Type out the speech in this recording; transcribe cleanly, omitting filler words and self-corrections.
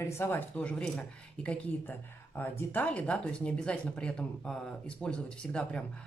Рисовать в то же время и какие-то детали, да, то есть не обязательно при этом использовать всегда прям